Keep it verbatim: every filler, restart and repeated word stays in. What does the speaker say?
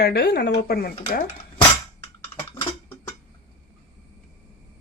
ನಾನು ಓಪನ್ ಮನ್ಪುಗ.